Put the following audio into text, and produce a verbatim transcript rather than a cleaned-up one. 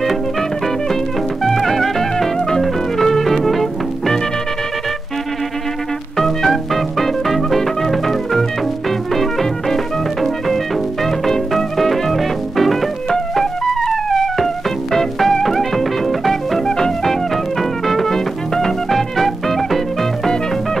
(no speech)